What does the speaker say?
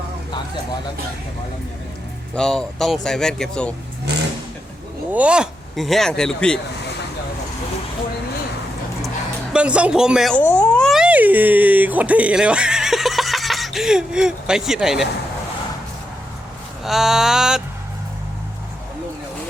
ตามเสียบอลแล้วเมียเสียบอลแล้วเมียไปไหน เราต้องใส่แว่นเก็บทรง โอ้แห้งเถอะลูกพี่ เบิ่งทรงผมแม่โอ้ยโคตรเท่เลยวะ ไปคิดให้เนี่ย ลงเนี่ย